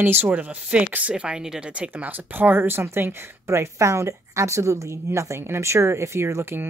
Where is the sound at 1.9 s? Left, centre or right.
Right.